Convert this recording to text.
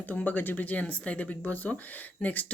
ತುಂಬ ಗಜಿಬಿಜಿ ಅನ್ನಿಸ್ತಾ ಇದೆ big boss. Next.